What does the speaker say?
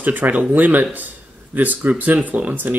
To try to limit this group's influence, and